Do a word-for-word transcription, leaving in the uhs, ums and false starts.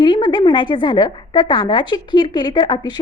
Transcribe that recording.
खिरीमध्ये म्हणायचे झालं तर तांदळाची खीर केली तर अतिशय.